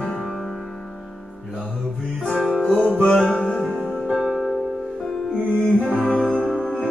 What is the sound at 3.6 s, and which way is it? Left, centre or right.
Music, centre.